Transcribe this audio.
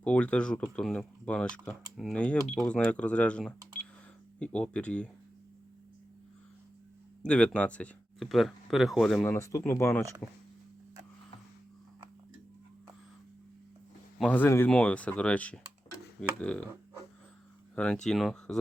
По вольтажу, тобто баночка не є, бог знає як розряджена. І опір її 19. Тепер переходимо на наступну баночку. Магазин відмовився, до речі, від гарантійних.